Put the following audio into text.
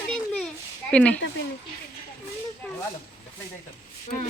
పిన్ని.